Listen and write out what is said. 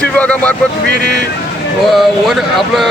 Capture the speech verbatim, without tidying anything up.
विभागामार्फत विहिरी व- वन आपलं.